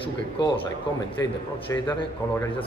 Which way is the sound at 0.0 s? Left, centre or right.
Left.